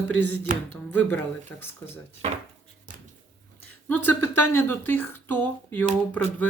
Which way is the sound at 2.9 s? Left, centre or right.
Right.